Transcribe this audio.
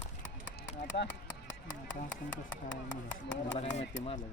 आता मला काय माहिती मला.